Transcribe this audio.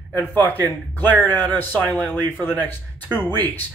And fucking glared at us silently for the next 2 weeks.